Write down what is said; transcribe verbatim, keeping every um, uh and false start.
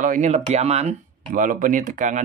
Kalau ini lebih aman, walaupun ini tegangan.